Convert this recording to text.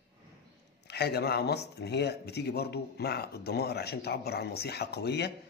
حاجة مع must ان هي بتيجي برضو مع الضمائر عشان تعبر عن نصيحة قوية.